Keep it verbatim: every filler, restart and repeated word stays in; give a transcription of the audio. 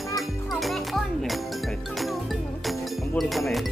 ของแม่อ้น เนี่ยใส่ ของหนูของหนู ของบุญคนไหน